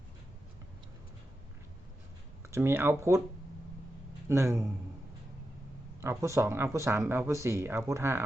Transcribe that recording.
จะมี output 1 output 2 output 3 output 4 output 5.